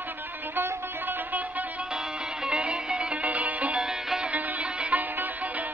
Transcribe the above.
(no speech)